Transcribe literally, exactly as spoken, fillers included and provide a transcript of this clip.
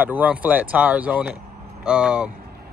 To run flat tires on it. Um,